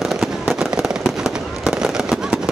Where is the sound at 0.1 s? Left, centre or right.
Centre.